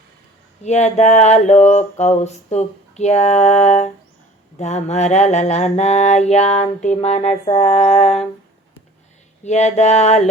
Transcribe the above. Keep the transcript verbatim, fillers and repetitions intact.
యదా లోకౌత్సుక్య దమరలలనా యాంతి మనసా. యదా.